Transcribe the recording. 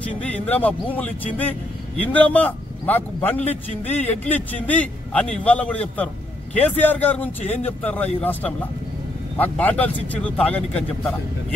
ఇచ్చింది, ఇందిరమ్మ భూములు ఇచ్చింది, ఇందిరమ్మ మాకు బండ్లు ఇచ్చింది, ఎడ్లు ఇచ్చింది అని ఇవాళ కూడా చెప్తారు. కేసీఆర్ గారి గురించి ఏం చెప్తారా ఈ రాష్ట్రంలో? మాకు బాటల్స్ ఇచ్చిర్రు తాగనికి అని చెప్తారా?